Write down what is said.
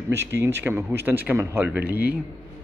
Maskinen skal man huske, den skal man holde ved lige.